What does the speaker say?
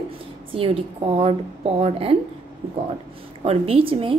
COD, cod, pod and god. और बीच में।